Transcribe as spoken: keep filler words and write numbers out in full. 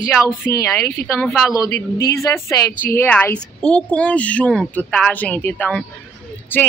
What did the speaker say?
De alcinha, ele fica no valor de dezessete reais o conjunto, tá, gente? Então, gente,